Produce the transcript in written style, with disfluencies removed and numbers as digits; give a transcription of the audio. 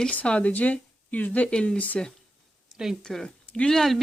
Sadece %50'si renk körü. Güzel.